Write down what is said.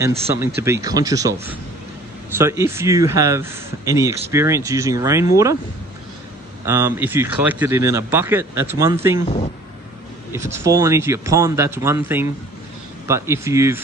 And something to be conscious of. So if you have any experience using rainwater, if you collected it in a bucket, that's one thing. If it's fallen into your pond, that's one thing. But if you've